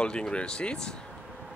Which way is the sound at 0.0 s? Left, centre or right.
Centre.